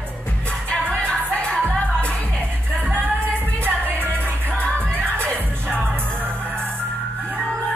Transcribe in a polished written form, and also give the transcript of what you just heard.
And when I say I love, I mean it. 'Cause none of this be nothing if we come and I miss y'all.